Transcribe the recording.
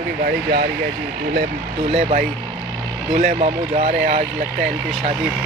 की गाड़ी जा रही है जी, दूल्हे भाई दूल्हे मामू जा रहे हैं। आज लगता है इनकी शादी।